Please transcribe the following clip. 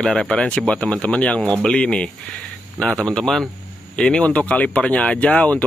Ada referensi buat teman-teman yang mau beli nih. Nah teman-teman, ini untuk kalipernya aja untuk